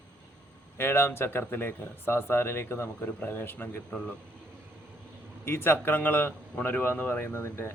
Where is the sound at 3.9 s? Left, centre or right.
Centre.